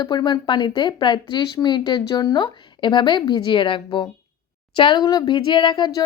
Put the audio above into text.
পরিমাণ পানিতে প্রায় 30 মিনিটের জন্য এভাবে ভিজিয়ে রাখবো। চালগুলো ভিজিয়ে রাখার জন্য।